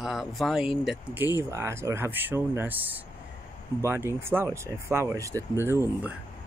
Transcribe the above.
vine that gave us or have shown us budding flowers and flowers that bloom.